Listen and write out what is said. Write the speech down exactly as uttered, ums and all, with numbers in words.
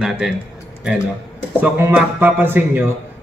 Natin. Ayan, no? So kung mapapansin nyo,